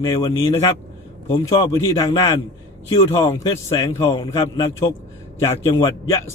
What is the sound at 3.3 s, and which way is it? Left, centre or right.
A man's voice, centre.